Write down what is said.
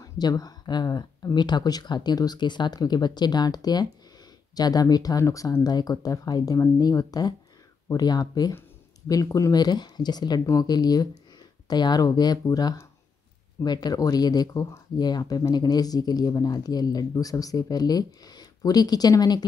जब मीठा कुछ खाती हूँ तो उसके साथ, क्योंकि बच्चे डांटते हैं, ज़्यादा मीठा नुकसानदायक होता है, फ़ायदेमंद नहीं होता है। और यहाँ पे बिल्कुल मेरे जैसे लड्डुओं के लिए तैयार हो गया है पूरा बैटर। और ये देखो, ये यहाँ पे मैंने गणेश जी के लिए बना दिया लड्डू। सबसे पहले पूरी किचन मैंने।